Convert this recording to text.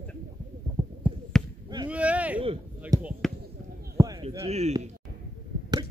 うえ最高。